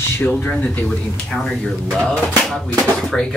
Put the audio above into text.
Children, that they would encounter your love. God, we just pray,